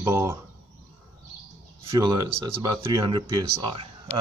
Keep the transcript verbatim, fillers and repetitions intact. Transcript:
Bar fuel hose. That's about three hundred P S I.